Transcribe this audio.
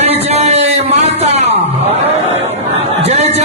జై మాతా, జై.